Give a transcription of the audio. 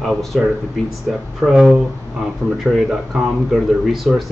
We'll start at the BeatStep Pro from Arturia.com. Go to their resources.